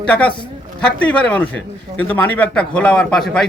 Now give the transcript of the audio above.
টাকা থাকতেই পারে মানুষের, কিন্তু মানি ব্যাগটা খোলা আর পাশে পাই।